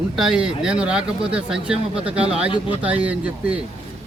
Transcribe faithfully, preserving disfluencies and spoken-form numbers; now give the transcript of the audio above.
ఉంటాయి, నేను రాకపోతే సంక్షేమ పథకాలు ఆగిపోతాయి అని చెప్పి.